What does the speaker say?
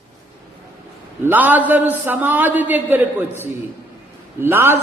లాజరు సమాధి దగ్గరకు వచ్చి.